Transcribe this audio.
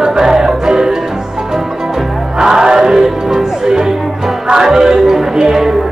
Baptist. I didn't see, I didn't hear.